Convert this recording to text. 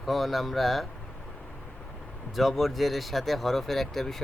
এখন আমরা জবর জেরের সাথে হরফের একটা বিষয়।